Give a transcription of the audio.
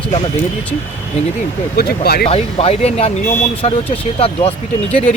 ছিল, আমরা ভেঙে দিয়েছি, ভেঙে দিয়ে বলছি বাড়ির বাইরে নেওয়ার নিয়ম অনুসারে হচ্ছে সে তার 10 ফিটে নিজের।